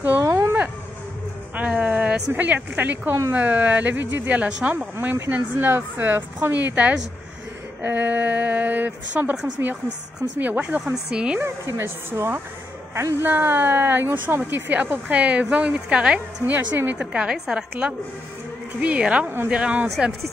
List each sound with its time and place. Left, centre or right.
0.2 s a sound: right
1.5 s speech: centre
5.1 s speech: right
11.4 s speech: right